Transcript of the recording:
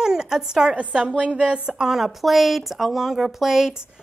And start assembling this on a plate, a longer plate.